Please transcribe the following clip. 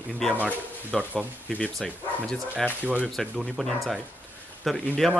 indiamart.com ही website, म्हणजेच app किंवा website दोन्ही पण यांचं आहे. तर इंडिया.